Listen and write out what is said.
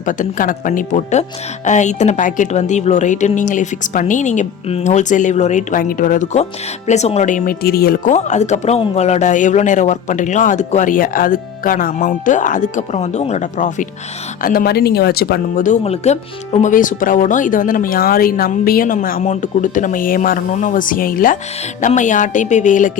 10ன்னு கணக்கு பண்ணி போட்டு இத்தனை பேக்கெட் வந்து இவ்வளோ ரேட்டுன்னு நீங்களே ஃபிக்ஸ் பண்ணி நீங்கள் ஹோல்சேலில் இவ்வளோ ரேட் வாங்கிட்டு வர்றதுக்கும், ப்ளஸ் உங்களுடைய மெட்டீரியலுக்கும், அதுக்கப்புறம் உங்களோட எவ்வளோ நேரம் ஒர்க் பண்ணுறீங்களோ அதுக்கான அமௌண்ட்டு, அதுக்கப்புறம் வந்து உங்களோட ப்ராஃபிட், அந்த மாதிரி நீங்கள் வச்சு பண்ணும்போது உங்களுக்கு ரொம்பவே சூப்பராக ஓடும். இதை வந்து நம்ம யாரையும் நம்பியும் நம்ம அமௌண்ட்டு கொடுத்து நம்ம ஏமாறணும்னு அவசியம் இல்லை. நம்ம யார்ட்டையும் போய் வேலை.